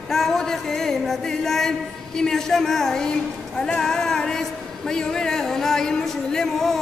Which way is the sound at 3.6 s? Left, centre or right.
Centre.